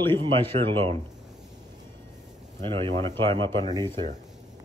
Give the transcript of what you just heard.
Leaving my shirt alone. I know you want to climb up underneath there.